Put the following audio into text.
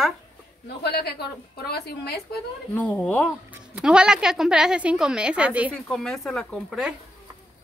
¿No fue la que compró hace un mes, pues, Doris? No. No fue la que compré hace 5 meses, hace 5 meses la compré.